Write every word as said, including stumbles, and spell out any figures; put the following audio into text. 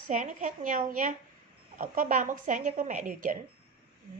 Sáng nó khác nhau nha. Có ba mức sáng cho các mẹ điều chỉnh.